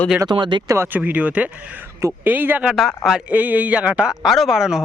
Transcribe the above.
যেটা তোমরা দেখতে পাচ্ছ ভিডিওতে। তো এই জায়গাটা আর এই জায়গাটা আরও বাড়ানো।